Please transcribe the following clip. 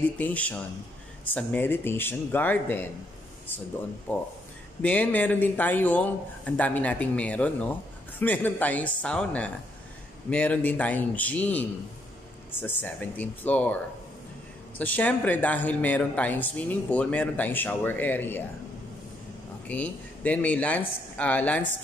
Meditation sa Meditation Garden. So, doon po. Then, meron din tayong, ang dami nating meron, no? Meron tayong sauna. Meron din tayong gym sa 17th floor. So, syempre, dahil meron tayong swimming pool, meron tayong shower area. Okay? Then, may landscape.